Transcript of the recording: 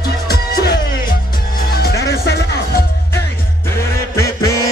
Dar es Salaam. Hey.